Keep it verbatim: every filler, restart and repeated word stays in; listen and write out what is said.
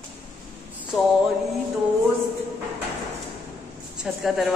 Sorry दोस्त, छत का दरवाजा।